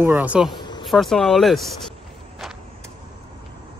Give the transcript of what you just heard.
Move around. So first on our list.